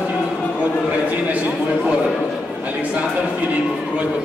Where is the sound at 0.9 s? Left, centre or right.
Right.